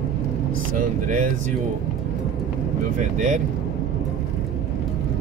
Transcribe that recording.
San Andrés e o Belvedere.